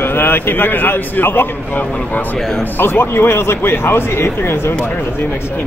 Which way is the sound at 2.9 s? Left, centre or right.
Left.